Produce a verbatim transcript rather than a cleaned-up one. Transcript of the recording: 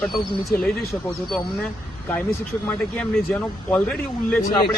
Cut off નીચે લઈ જઈ શકો છો, તો અમને કાયમી શિક્ષક માટે કેમ નહીં, જેનો ઓલરેડી ઉલ્લેખ છે આપણે.